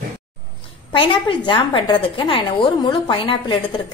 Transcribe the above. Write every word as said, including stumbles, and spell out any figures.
Pineapple jam பண்றதுக்கு நான் என்ன ஒரு முழு பைனாப்பிள் எடுத்திருக்கேன்.